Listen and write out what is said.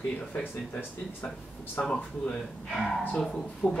It affects the intestine. It's like stomach flu like that. So food.